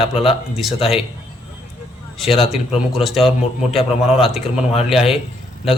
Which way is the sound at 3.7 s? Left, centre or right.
Left.